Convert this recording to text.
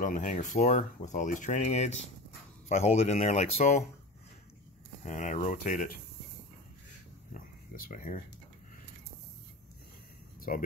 On the hangar floor with all these training aids. If I hold it in there like so, and I rotate it this way here, so I'll be